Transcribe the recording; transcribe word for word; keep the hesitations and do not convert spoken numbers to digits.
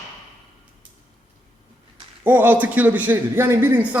O altı kilo bir şeydir. Yani bir insan.